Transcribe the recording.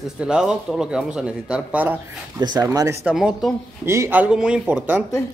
De este lado, todo lo que vamos a necesitar para desarmar esta moto. Y algo muy importante,